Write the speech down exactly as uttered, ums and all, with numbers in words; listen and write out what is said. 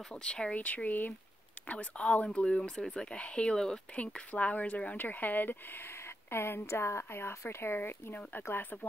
Cherry tree that was all in bloom, so it was like a halo of pink flowers around her head. And uh, I offered her, you know, a glass of